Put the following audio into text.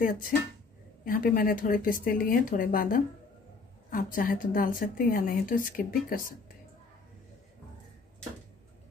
अच्छे। यहाँ पे मैंने थोड़े पिस्ते लिए हैं, थोड़े बादाम, आप चाहे तो डाल सकते हैं या नहीं तो स्किप भी कर सकते हैं।